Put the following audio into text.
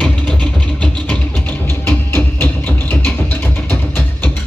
(no speech)